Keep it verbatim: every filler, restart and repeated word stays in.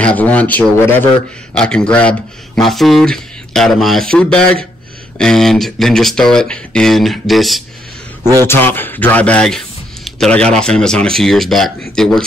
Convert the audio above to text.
Have lunch or whatever, I can grab my food out of my food bag and then just throw it in this roll top dry bag that I got off Amazon a few years back. It works.